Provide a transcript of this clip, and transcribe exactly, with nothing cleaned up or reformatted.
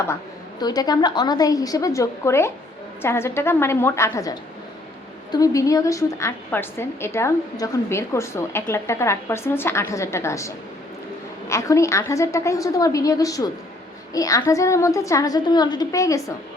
পাবা। তো এটাকে আমরা অনাদায়ী হিসেবে যোগ করে চার হাজার টাকা, মানে মোট আট হাজার। তুমি বিনিয়োগের সুদ আট পার্সেন্ট, এটা যখন বের করছো, এক লাখ টাকার আট পার্সেন্ট হচ্ছে আট হাজার টাকা আসে। এখন এই আট হাজার টাকাই হচ্ছে তোমার বিনিয়োগের সুদ। এই আট হাজারের মধ্যে চার হাজার তুমি অলরেডি পেয়ে গেছো।